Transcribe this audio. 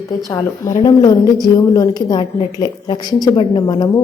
చాలు, మరణంలో నుండి జీవంలోనికి దాటినట్లే. రక్షించబడిన మనము.